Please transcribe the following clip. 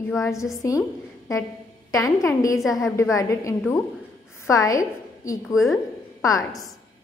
You are just seeing that 10 candies I have divided into 5 equal parts.